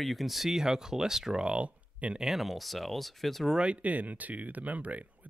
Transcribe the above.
You can see how cholesterol in animal cells fits right into the membrane.